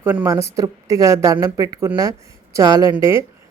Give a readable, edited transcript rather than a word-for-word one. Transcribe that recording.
మనస్తృప్తిగా దండం పెట్టుకున్న చాలండి.